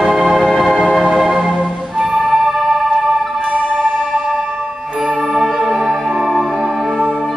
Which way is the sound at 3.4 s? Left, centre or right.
Right.